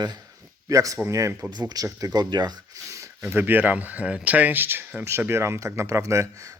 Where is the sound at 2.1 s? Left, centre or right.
Right.